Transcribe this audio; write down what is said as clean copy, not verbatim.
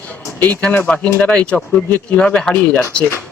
এইখানের বাসিন্দারা এই চক্রব্যূহে কিভাবে হারিয়ে যাচ্ছে।